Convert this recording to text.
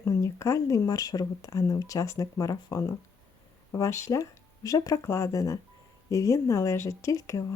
Унікальний маршрут, а не учасник марафону. Ваш шлях вже прокладено, і він належить тільки вам.